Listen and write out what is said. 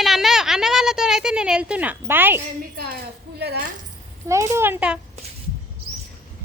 అన్న వాళ్ళతో అయితే నేను వెళ్తున్నా, బాయ్. లేదు అంట.